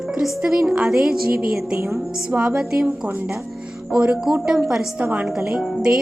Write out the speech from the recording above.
கிறிஸ்துவின் அதே ஜீவியத்தையும் சுவாபத்தையும் கொண்ட ஒரு கூட்டம் பரிசுத்தவான்களை